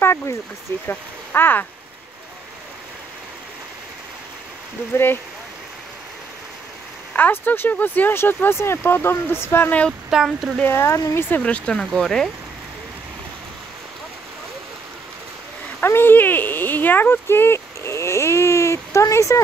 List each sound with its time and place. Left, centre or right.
0.8 s speech: left
4.9 s speech: left
7.2 s speech: left
9.7 s speech: centre
10.0 s speech: centre
10.6 s speech: left
11.4 s speech: centre
15.8 s speech: left